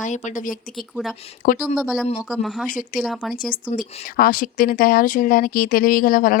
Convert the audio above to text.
గాయపడ్డ వ్యక్తికి కూడా కుటుంబ బలం ఒక మహాశక్తిలా పనిచేస్తుంది. ఆ శక్తిని తయారు చేయడానికి తెలివిగల.